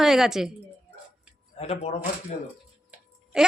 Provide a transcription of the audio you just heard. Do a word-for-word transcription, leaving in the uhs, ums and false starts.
হয়ে গেছে। একটা বড় ভাত তুলে দাও।